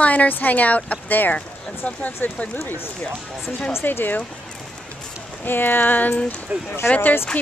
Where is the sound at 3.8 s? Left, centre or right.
Left.